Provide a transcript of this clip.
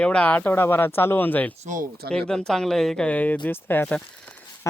एवढा आठवडाभरात चालू होऊन जाईल. हो, चांगलं. एकदम चांगलं आहे, काय दिसतंय आता.